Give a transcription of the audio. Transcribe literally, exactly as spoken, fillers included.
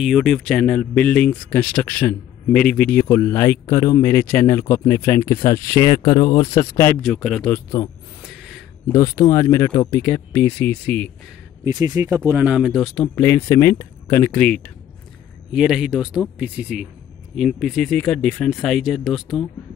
YouTube channel buildings construction. मेरी video को like करो, मेरे चैनल को अपने फ्रेंड के साथ शेयर करो और सब्सक्राइब जो करो दोस्तों। दोस्तों आज मेरा टॉपिक है पीसीसी। पीसीसी का पूरा नाम है दोस्तों plane cement concrete. ये रही दोस्तों पीसीसी। इन पीसीसी का डिफरेंट साइज है दोस्तों।